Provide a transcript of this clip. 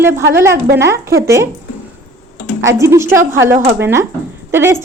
ভালো লাগবে না খেতে, আর জিনিসটাও ভালো হবে না। তো রেস্ট।